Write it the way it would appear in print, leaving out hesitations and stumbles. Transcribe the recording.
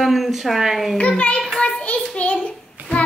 Sonnenschein. Guck mal, wie groß ich bin.